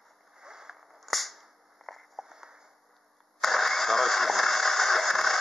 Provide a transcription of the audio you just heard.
Второй шлем.